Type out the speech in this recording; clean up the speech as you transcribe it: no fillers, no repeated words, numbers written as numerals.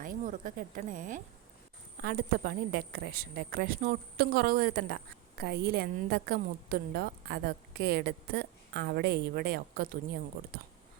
മുറുക്ക കെട്ടണേ. അടുത്ത പണി decoration. Decoration ഒട്ടും കുറവ് വരുത്തണ്ട. കയ്യിൽ എന്തൊക്കെ മുത്തുണ്ടോ അതൊക്കെ എടുത്ത് അവിടെ ഇവിടെയൊക്കെ തുന്നി അങ്ങ് കൊടുത്തോ.